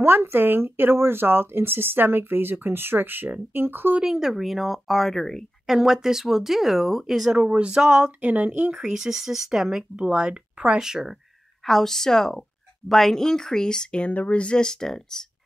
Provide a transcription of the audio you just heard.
One thing, it'll result in systemic vasoconstriction, including the renal artery. And what this will do is it'll result in an increase in systemic blood pressure. How so? By an increase in the resistance.